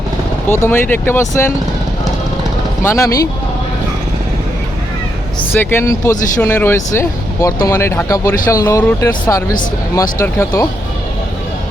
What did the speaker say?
প্রথমেই দেখতে পাচ্ছেন মানামি সেকেন্ড পজিশনে রয়েছে বর্তমানে ঢাকা বরিশাল নৌ রুটের সার্ভিস মাস্টার খ্যাত।